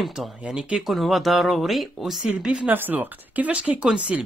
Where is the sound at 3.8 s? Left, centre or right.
Right.